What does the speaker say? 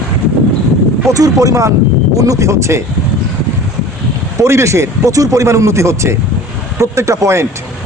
প্রচুর পরিমাণ উন্নতি হচ্ছে, পরিবেশের প্রচুর পরিমাণ উন্নতি হচ্ছে প্রত্যেকটা পয়েন্ট।